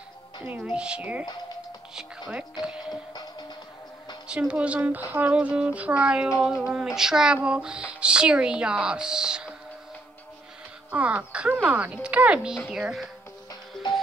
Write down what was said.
Anyways, here, just click. Simplism, puddle trials, lonely travel, Serious. Aw, oh, come on, it's gotta be here.